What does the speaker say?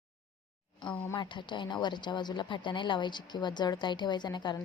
माठाच्या आहे ना वरच्या बाजूला फाट्या नाही लावायची किंवा जड काही ठेवायचं नाही, कारण.